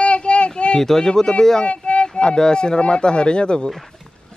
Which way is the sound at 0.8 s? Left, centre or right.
Centre.